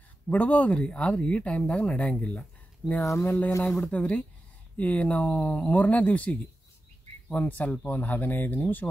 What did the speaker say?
ಬಿಡ್ಬೋದು ರೀ, ಆದ್ರೆ ಈ ಟೈಮ್ದಾಗ ನಡೆಯಂಗಿಲ್ಲ. ಆಮೇಲೆ ಏನಾಗ್ಬಿಡ್ತದೆ ರೀ, ಈ ನಾವು ಮೂರನೇ ದಿವ್ಸಿಗೆ ಒಂದು ಸ್ವಲ್ಪ ಒಂದು 15 ನಿಮಿಷ.